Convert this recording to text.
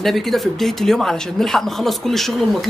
النبي كده في بداية اليوم علشان نلحق نخلص كل الشغل المطلوب.